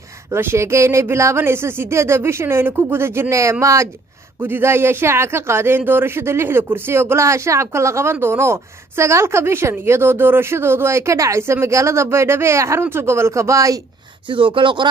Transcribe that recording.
La sheegay inay bilaabanayso 8-da bishan aynu ku guda jirna ee Maaj. Guddida ayaa shaaca ka qaaday in doorashada lixda kursi ee golaha shacabka la qaban doono 9-ka bishan, iyadoo doorashadoodu ay ka dhacaysa magaalada Baydhabo ee xarunta gobolka Baay. Sidoo kale.